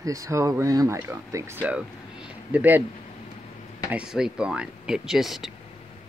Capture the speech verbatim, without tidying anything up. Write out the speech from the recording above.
This whole room? I don't think so. The bed I sleep on, it just